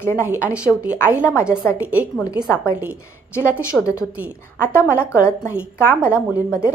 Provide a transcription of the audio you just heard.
नाही आणि शेवटी आईला माझ्यासाठी एक मुलगी सापडली जिला ती शोधत होती. आता मला कळत नाही का मला मुलींमध्ये.